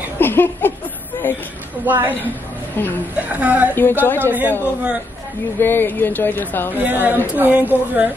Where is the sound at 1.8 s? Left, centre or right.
Right.